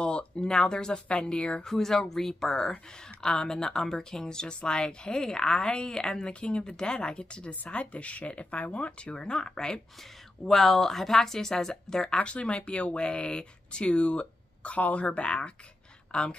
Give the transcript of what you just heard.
Now there's a Fendir who's a Reaper, and the Umber King's just like, hey, I am the king of the dead. I get to decide this shit if I want to or not, right? Well, Hypaxia says there actually might be a way to call her back, because